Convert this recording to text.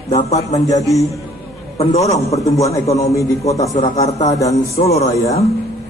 Dapat menjadi pendorong pertumbuhan ekonomi di Kota Surakarta dan Solo Raya.